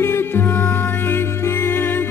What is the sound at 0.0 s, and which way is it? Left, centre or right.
Music, left.